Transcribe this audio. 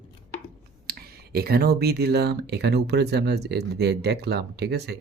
এখানেও বি দিলাম, এখানে উপরে যে আমরা দেখলাম, ঠিক আছে?